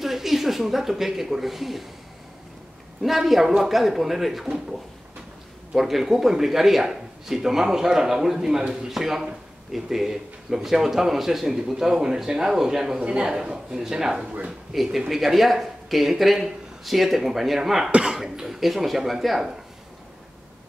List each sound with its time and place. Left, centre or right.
0.0 s speech: centre
3.0 s speech: centre
5.8 s a man's voice: centre
13.0 s a man's voice: right; by 19.5 s centre